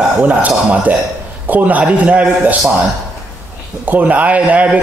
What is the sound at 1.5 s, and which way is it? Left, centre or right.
Speech, right.